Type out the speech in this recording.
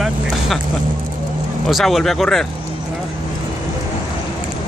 O sea, vuelve a correr.